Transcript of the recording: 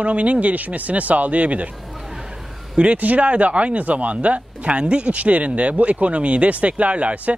Ekonominin gelişmesini sağlayabilir. Üreticiler de aynı zamanda kendi içlerinde bu ekonomiyi desteklerlerse